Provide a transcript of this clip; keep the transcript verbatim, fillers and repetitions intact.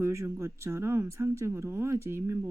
보여준 것처럼 상증으로 이제 인민보.